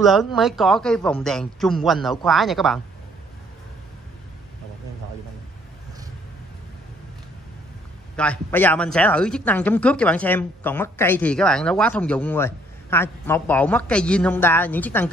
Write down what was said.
Lớn mới có cái vòng đèn chung quanh ổ khóa nha các bạn. Rồi bây giờ mình sẽ thử chức năng chống cướp cho bạn xem. Còn mắt cây thì các bạn đã quá thông dụng rồi. Một bộ mắt cây zin Honda, những chức năng.